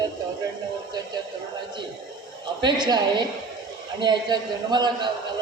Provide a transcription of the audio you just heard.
94 वर्षाच्या तरुणाची अपेक्षा आहे आणि याच्या जन्माला.